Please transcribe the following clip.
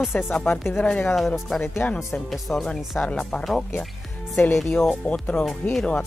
Entonces, a partir de la llegada de los claretianos, se empezó a organizar la parroquia, se le dio otro giro a